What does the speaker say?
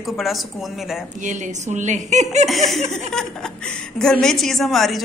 को बड़ा सुकून मिला है। ये ले, सुन ले। घर में ही चीज़ हमारी।